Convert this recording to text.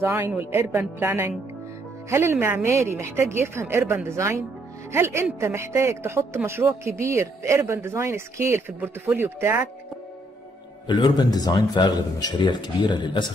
Design وال urban planning. هل المعماري محتاج يفهم urban design؟ هل انت محتاج تحط مشروع كبير ب urban design scale في ال portfolio بتاعك؟ ال urban design في أغلب المشاريع الكبيرة للأسف.